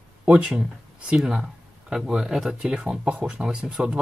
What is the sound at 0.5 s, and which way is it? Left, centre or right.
Speech, centre.